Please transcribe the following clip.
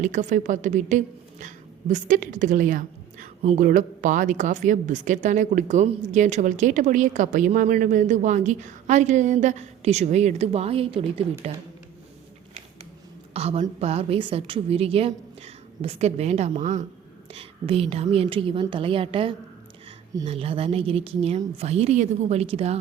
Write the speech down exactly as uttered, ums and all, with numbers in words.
கப்பை பார்த்துவிட்டு, பிஸ்கட் எடுத்துக்கலையா? உங்களோட பாதி காஃபியை பிஸ்கட் தானே குடிக்கும் என்றவள் கேட்டபடியே கப்பையும் அவனிடமிருந்து வாங்கி அருகிலிருந்த டிஷ்யூவை எடுத்து வாயை துடைத்து விட்டார். அவன் பார்வை சற்று விரிய, பிஸ்கட் வேண்டாமா? வேண்டாம் என்று இவன் தலையாட்ட, நல்லா தானே இருக்கீங்க, வயிறு எதுவும் வலிக்குதா?